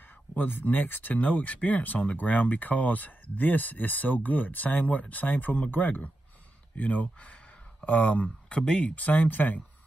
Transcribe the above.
With next to no experience on the ground because this is so good. Same for McGregor, you know. Khabib, same thing.